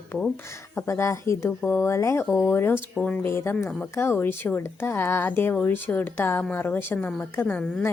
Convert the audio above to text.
പോവും. അപ്പോൾ അതാ ഇതുപോലെ ഓരോ സ്പൂൺ വീതം നമുക്ക് ഒഴിച്ചു കൊടുത്ത്, ആദ്യം ഒഴിച്ചു കൊടുത്ത ആ മറുവശം നമുക്ക് നന്നായി.